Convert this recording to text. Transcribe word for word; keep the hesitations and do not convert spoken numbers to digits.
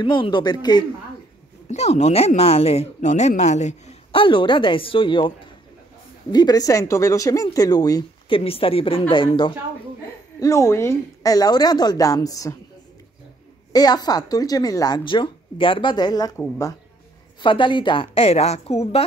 Mondo perché... No, non è male, non è male. Allora adesso io vi presento velocemente lui che mi sta riprendendo. Lui è laureato al D A M S e ha fatto il gemellaggio Garbatella Cuba. Fatalità, era a Cuba.